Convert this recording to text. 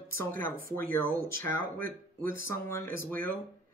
Someone could have a 4-year-old child with someone as well.